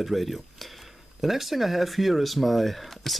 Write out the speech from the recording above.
Radio. The next thing I have here is my